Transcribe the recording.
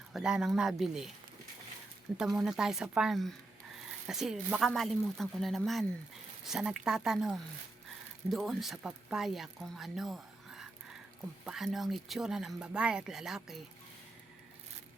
Wala nang nabili. Punta muna tayo sa farm. Kasi baka malimutan ko na naman sa nagtatanong doon sa papaya kung ano, kung paano ang itsura ng babae at lalaki.